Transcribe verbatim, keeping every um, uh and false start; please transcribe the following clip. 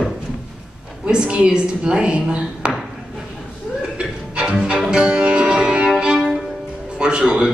Whiskey is to blame. Fortunately,